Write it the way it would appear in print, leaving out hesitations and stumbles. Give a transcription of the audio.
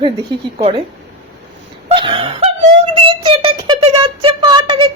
দেখি কি করে। মুখ দিয়ে চেটে খেতে যাচ্ছে পাটাকে।